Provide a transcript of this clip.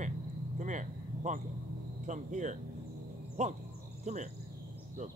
Come here. Come here. Pumpkin. Come here. Pumpkin. Come here. Good.